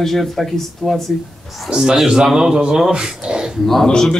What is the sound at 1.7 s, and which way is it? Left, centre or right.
Speech, centre.